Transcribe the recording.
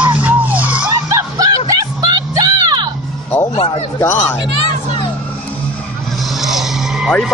What the fuck? That's fucked up! Oh my God. Are you